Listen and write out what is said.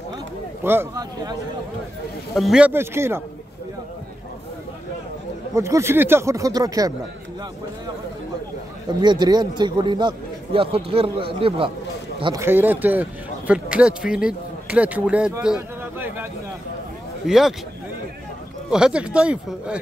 بغا 100 باش كاينه، ما تقولش لي تاخذ خضرة كاملة. 100 ريال تيقول لنا ياخذ غير اللي بغى. هاد الخيرات في الثلاث فيني ثلاث الولاد ياك، وهذاك ضيف.